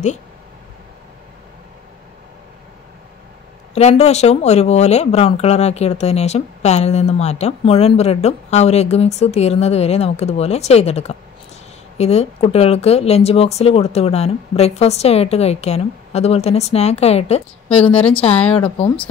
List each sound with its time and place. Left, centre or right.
3.7 s speech: left